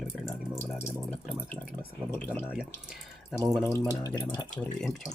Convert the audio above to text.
వికరణాయ నమో బలాయ నమో బలప్రమథనాయ నమః సర్వభూతదమనాయ నమో మనోన్మనాయ నమః. గౌరేభ్యో.